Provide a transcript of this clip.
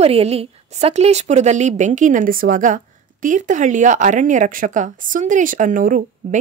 ಫೆಬ್ರವರಿಯಲ್ಲಿ ಸಕಲೇಶಪುರದಲ್ಲಿ ಬೆಂಕಿ ನಂದಿಸುವಾಗ ತೀರ್ಥಹಳ್ಳಿಯ ಅರಣ್ಯ ರಕ್ಷಕ ಸುಂದರೇಶ್ ಅನ್ನೋರು.